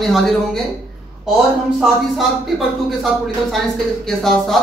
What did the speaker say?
हाजिर होंगे। और हम साथ ही साथ पेपर 2 के साथ पॉलिटिकल साइंस के साथ साथ।